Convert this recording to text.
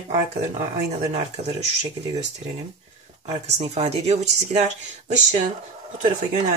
Arkaların, aynaların arkaları şu şekilde gösterelim. Arkasını ifade ediyor bu çizgiler. Işığın bu tarafa yöneldiği.